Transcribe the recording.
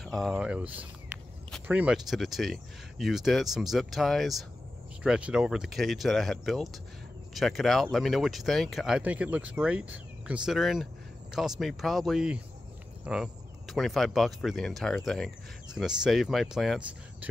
It was pretty much to the T. Used it, some zip ties, stretched it over the cage that I had built. Check it out. Let me know what you think. I think it looks great, considering it cost me probably, I don't know, 25 bucks for the entire thing. It's going to save my plants.